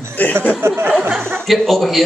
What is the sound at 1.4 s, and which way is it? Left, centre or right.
Speech, centre.